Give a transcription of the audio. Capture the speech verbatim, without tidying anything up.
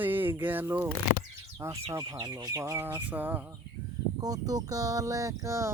গেল আশা ভালোবাসা, কতকাল একা।